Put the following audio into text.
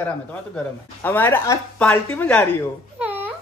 गरम है तुम्हारा तो गरम है। हमारा आज पार्टी में जा रही हो।